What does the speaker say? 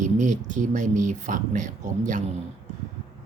มีดที่ไม่มีฝักเนี่ยผมยัง